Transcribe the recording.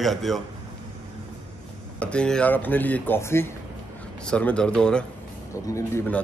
कहते हो। आते हैं यार अपने लिए कॉफ़ी, सर में दर्द हो रहा है तो अपने लिए बना।